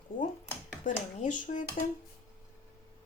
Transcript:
Перемішуєте.